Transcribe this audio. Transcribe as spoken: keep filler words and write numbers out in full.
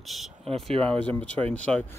And a few hours in between. So.